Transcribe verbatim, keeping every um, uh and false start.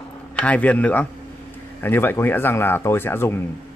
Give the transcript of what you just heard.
Hai viên nữa. Như vậy có nghĩa rằng là tôi sẽ dùng.